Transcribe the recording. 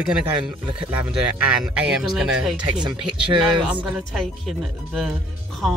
We're going to go and look at lavender, and AM's going to take some pictures. No, I'm going to take in the calm.